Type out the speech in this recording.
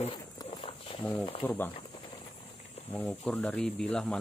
Mengukur, Bang. Mengukur dari bilah.